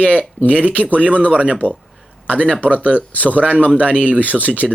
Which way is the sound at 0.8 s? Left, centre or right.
Right.